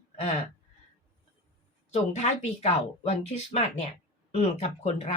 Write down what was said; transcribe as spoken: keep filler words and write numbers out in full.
อ่า ส่งท้ายปีเก่าวันคริสต์มาสเนี่ย อืมกับคนรัก